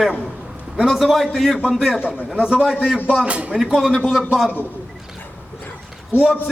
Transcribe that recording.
Не називайте їх бандитами, не називайте їх бандою. Ми ніколи не були бандою. Хлопці.